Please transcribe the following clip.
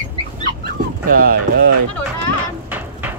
Trời ơi. Có đồ ra anh.